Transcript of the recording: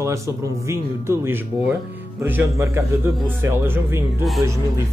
Falar sobre um vinho de Lisboa, região demarcada de Bucelas, um vinho de 2020.